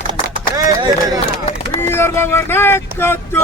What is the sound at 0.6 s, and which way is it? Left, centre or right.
Speech, centre.